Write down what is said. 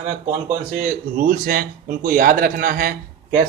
हमें कौन कौन से रूल्स हैं उनको याद रखना है, कैसे।